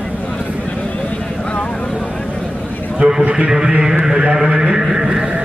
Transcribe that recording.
जो कुश्ती बंदी है तैयार रहेंगे।